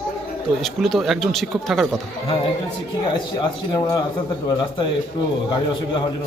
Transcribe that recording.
তো স্কুলে তো একজন শিক্ষক থাকার কথা। হ্যাঁ, একজন শিক্ষিকা আসছিলেন, ওনারা আস্তে আস্তে রাস্তায় একটু গাড়ির অসুবিধা হওয়ার জন্য।